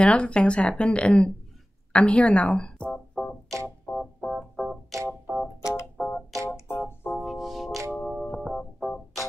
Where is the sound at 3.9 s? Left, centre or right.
Left.